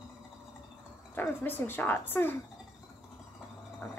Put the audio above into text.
Start with missing shots. Okay.